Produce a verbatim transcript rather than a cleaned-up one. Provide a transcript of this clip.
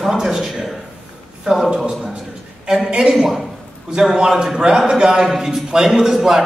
Contest chair, fellow Toastmasters, and anyone who's ever wanted to grab the guy who keeps playing with his black.